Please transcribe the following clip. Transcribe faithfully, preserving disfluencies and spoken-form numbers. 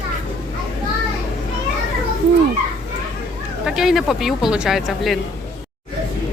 М. Так я і не поп'ю, виходить, блін.